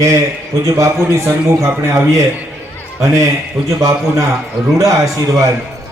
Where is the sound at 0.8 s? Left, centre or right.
Right.